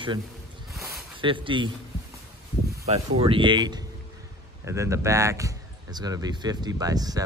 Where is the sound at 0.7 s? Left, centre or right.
Centre.